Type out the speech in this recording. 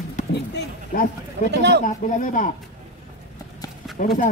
Last, 15 shot clock, Villanueva.